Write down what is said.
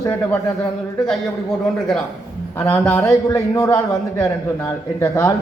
சேட்டை பட்டணம் திறந்து விட்டு கையை அப்படி போட்டு கொண்டு இருக்கலாம். ஆனால் அந்த அறைக்குள்ளே இன்னொரு ஆள் வந்துட்டாருன்னு சொன்னால் இந்த கால்.